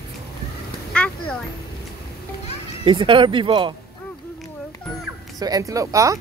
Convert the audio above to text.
Antelope. It's herbivore. Herbivore. So antelope are?